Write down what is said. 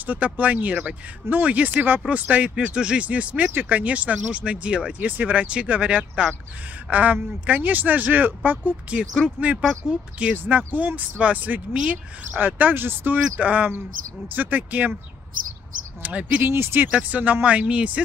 Что-то планировать. Но если вопрос стоит между жизнью и смертью, конечно, нужно делать, если врачи говорят так. Конечно же, покупки, крупные покупки, знакомства с людьми также стоит все-таки перенести это все на май месяц.